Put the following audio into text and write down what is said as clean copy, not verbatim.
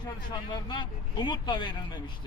Çalışanlarına umut da verilmemiştir.